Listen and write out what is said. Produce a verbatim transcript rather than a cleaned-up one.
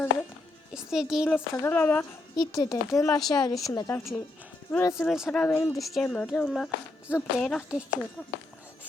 İstediğiniz kadar ama dikkat edin aşağı düşmeden çünkü. Burası mesela benim düşeceğim yerde, ona zıplayarak geçiyorum.